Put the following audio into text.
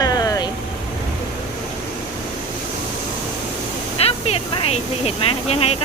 เลย อ้าวเปลี่ยนใหม่เห็นไหมยังไงก็